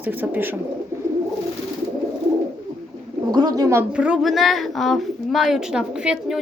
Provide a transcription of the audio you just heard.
Tych, co piszą. W grudniu mam próbne, a w maju czy tam w kwietniu.